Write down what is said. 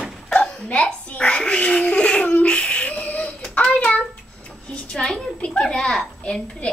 Messy. Autumn. She's trying to pick it up and put it.